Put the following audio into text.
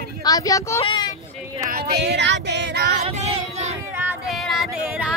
आव्या को। राधे राधे राधे राधे राधे।